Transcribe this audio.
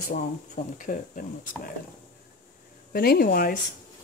Long for them to cook. That looks bad. But anyways,